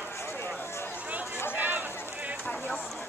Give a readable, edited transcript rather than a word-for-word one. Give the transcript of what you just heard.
High heel.